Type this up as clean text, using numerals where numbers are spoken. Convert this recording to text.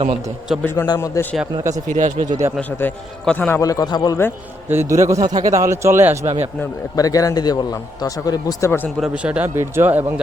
মধ্যে, 24 ঘন্টার মধ্যে সে আপনার কাছে ফিরে আসবে। যদি আপনার সাথে কথা না বলে কথা বলবে, যদি দূরে কোথাও থাকে তাহলে চলে আসবে, আমি আপনার একবারে গ্যারান্টি দিয়ে বললাম। তো আশা করি বুঝতে পারছেন পুরো বিষয়টা। বীর্য এবং।